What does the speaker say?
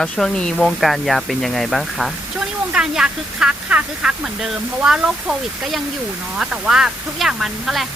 แล้วช่วงนี้วงการยาเป็นยังไงบ้างคะ ช่วงนี้วงการยาคึกคักค่ะคึกคักเหมือนเดิมเพราะว่าโรคโควิดก็ยังอยู่เนาะแต่ว่าทุกอย่างมันก็เลย